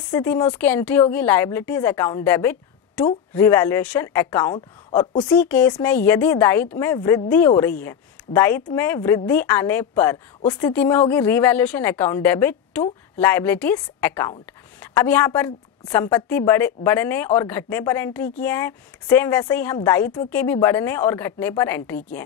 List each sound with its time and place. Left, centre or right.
0.1 s speech: centre